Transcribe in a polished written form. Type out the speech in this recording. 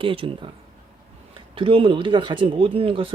해준다. 두려움은 우리가 가진 모든 것을